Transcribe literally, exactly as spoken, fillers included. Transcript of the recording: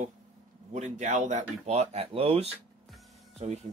Wooden dowel that we bought at Lowe's, so we can